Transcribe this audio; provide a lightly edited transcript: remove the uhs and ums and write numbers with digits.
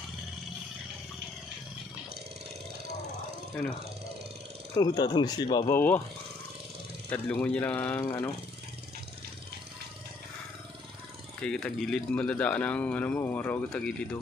Ano? Puta, ito na si babaw, oh. Tadlungon niya lang ang ano. Kay tagilid man na daan ang ano mo, araw tagilid, oh.